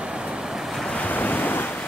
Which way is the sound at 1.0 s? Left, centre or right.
Left.